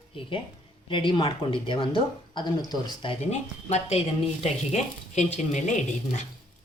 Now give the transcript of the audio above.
ಹೀಗೆ ರೆಡಿ ಮಾಡ್ಕೊಂಡಿದ್ದೆ ಒಂದು, ಅದನ್ನು ತೋರಿಸ್ತಾ ಇದ್ದೀನಿ. ಮತ್ತು ಇದನ್ನು ನೀಟಾಗಿ ಹೀಗೆ ಹೆಂಚಿನ ಮೇಲೆ ಇಡಿ ಇದನ್ನ.